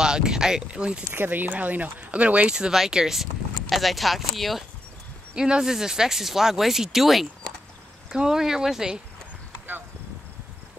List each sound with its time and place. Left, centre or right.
0.0 s speech: centre
1.1 s speech: right
2.5 s speech: centre
5.3 s speech: centre